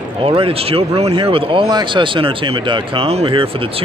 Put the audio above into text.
All right, it's Joe Bruin here with AllAccessEntertainment.com. We're here for the